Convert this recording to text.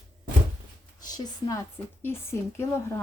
16,7 кг.